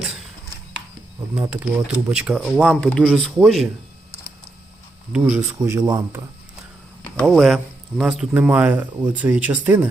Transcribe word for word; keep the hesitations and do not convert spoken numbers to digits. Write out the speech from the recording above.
Одна теплова трубочка. Лампи дуже схожі. Дуже схожі лампи. Але у нас тут немає оцієї частини.